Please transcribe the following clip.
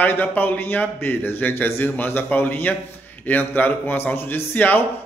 Da Paulinha Abelha. Gente, as irmãs da Paulinha entraram com ação judicial.